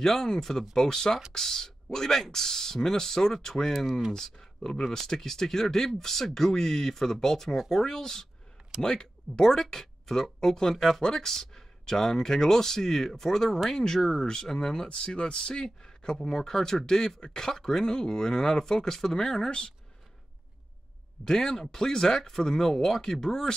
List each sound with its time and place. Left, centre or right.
0.0 s speech: centre
21.3 s speech: centre